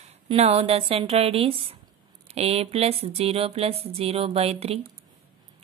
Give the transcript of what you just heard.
Now the centroid is A plus 0 plus 0 by 3.